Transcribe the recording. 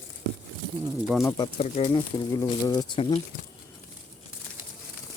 ঘন পাতার কারণে ফুলগুলো বোঝা যাচ্ছে না।